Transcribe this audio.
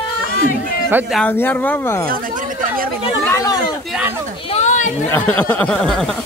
Vete a miar, mamá. No quiere meter a miar. Tíralo, tíralo.